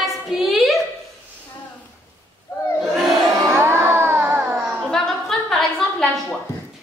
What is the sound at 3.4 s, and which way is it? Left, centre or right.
Music, right.